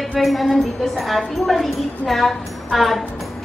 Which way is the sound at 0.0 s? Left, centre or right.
Centre.